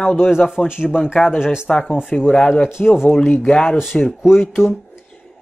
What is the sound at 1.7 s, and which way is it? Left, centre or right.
Speech, centre.